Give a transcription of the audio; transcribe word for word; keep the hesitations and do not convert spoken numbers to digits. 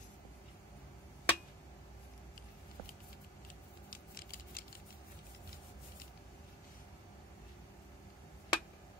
(no speech)